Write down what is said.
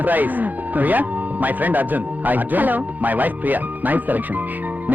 Price. Priya, my friend Arjun. Hi. Arjun. Hello. My wife Priya. Nice selection.